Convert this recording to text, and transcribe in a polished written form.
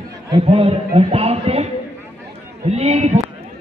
For town team league.